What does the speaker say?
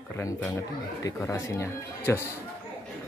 Keren banget ini dekorasinya, jos.